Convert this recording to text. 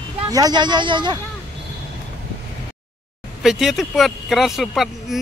Ya, ya, ya, ya, ya. Peit te pat kras pat.